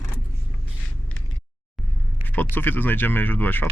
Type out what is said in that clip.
W podsufit znajdziemy źródła światła.